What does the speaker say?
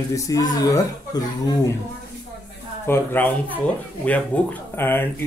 This is your room for ground floor. We have booked and.